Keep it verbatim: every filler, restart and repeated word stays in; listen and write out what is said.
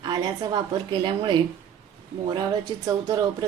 आल्याचा वापर केल्यामुळे मोरावळ्याची चव तर अप्रतिम.